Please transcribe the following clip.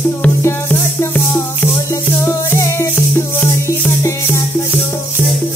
જગતમાં બોલજો રે, બીજું હરી માટે રાખજો.